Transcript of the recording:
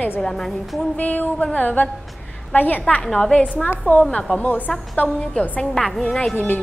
Này, rồi là màn hình full view, vân vân vân. Và hiện tại nói về smartphone mà có màu sắc tông như kiểu xanh bạc như thế này thì mình